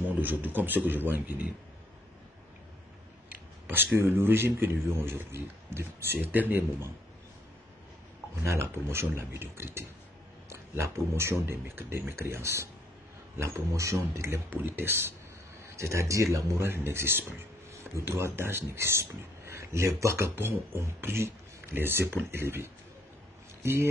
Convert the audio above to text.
Monde aujourd'hui, comme ce que je vois en Guinée. Parce que le régime que nous vivons aujourd'hui, ces derniers moments, on a la promotion de la médiocrité, la promotion des mécréances, la promotion de l'impolitesse. C'est-à-dire la morale n'existe plus, le droit d'âge n'existe plus. Les vagabonds ont pris les épaules élevées. Hier,